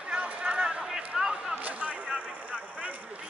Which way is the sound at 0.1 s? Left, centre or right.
Right.